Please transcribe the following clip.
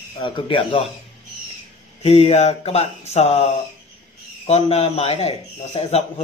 Cực điểm rồi. Thì các bạn sờ con mái này nó sẽ rộng hơn.